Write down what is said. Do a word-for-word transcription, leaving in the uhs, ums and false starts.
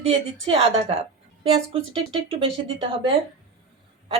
দিয়ে দিচ্ছি আধা কাপ। পেঁয়াজ কুচিটা একটু বেশি দিতে হবে। আর